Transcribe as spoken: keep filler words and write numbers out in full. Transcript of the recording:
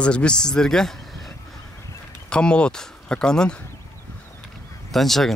Азыр биз сиздерге Камболот аканын данчагын.